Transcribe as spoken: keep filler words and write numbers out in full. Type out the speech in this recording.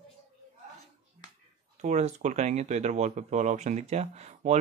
थोड़ा सा स्क्रॉल करेंगे तो इधर वॉलपेपर वाला ऑप्शन दिख जाएगा। वॉल।